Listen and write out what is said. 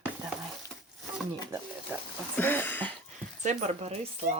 Давай. Ні, давай так. Оце це Барбарис.